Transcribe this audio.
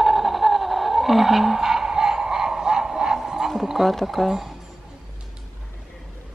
Угу. Рука такая.